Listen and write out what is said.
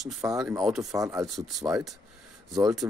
Fahren, im Auto fahren als zu zweit, sollte.